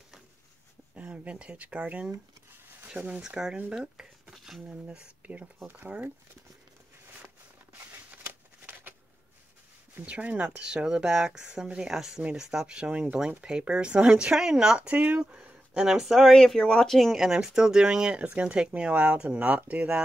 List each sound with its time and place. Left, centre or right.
0.9 s speech: right
2.9 s speech: centre
3.9 s a sound: centre
4.6 s speech: right
8.1 s a sound: right
10.0 s speech: right